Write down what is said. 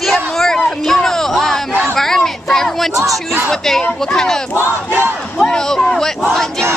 A more communal environment for everyone to choose what kind of, you know, what funding.